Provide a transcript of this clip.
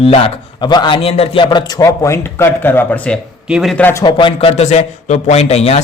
લાખ. હવે આની અંદરથી આપણે 6 પોઈન્ટ કટ કરવા પડશે. કેવી રીતના 6 પોઈન્ટ કટ થશે? તો પોઈન્ટ અહીંયા.